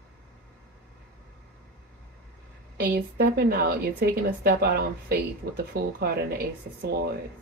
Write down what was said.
And you're stepping out. You're taking a step out on faith with the Fool card and the Ace of Swords.